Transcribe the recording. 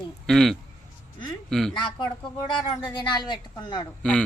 నా కొడుకు కూడా 2 దినాలు పెట్టుకున్నాడు.